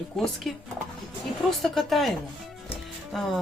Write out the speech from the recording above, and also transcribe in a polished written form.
Абрикоски і просто катаємо.